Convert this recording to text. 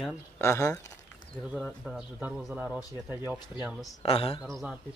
Darvozalar oshiga tagiga yopishtirganmiz. Darvozani.